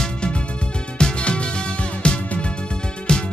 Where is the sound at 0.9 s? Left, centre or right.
Left.